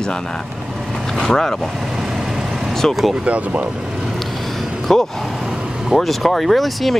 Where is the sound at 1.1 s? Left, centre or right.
Centre.